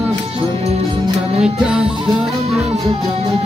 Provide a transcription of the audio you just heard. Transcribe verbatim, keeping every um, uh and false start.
Trees, and then we danced to the music and we